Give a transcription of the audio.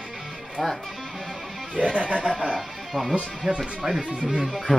Ah. Yeah. Wow, he has like spider fingers.